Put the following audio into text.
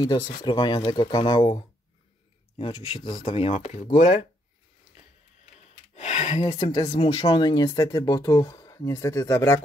I do subskrybowania tego kanału. I oczywiście do zostawienia łapki w górę. Jestem też zmuszony niestety, bo tu niestety zabrakło.